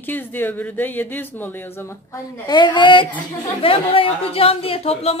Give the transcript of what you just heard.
200 diyor öbürü de 700 mü oluyor o zaman? Anne. Evet. Ben burayı okuyacağım diye toplama.